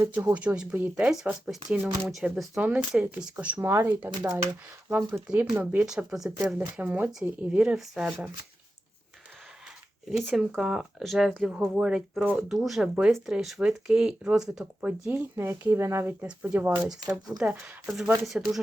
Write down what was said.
Цього чогось боїтесь, вас постійно мучає безсонниця, якісь кошмари і так далі. Вам потрібно більше позитивних емоцій і віри в себе. Вісімка жезлів говорить про дуже бистрий, швидкий розвиток подій, на який ви навіть не сподівались. Все буде розвиватися дуже.